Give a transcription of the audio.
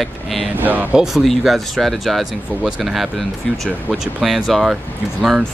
And hopefully you guys are strategizing for what's going to happen in the future, what your plans are. You've learned.